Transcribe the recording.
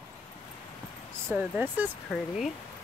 So this is pretty.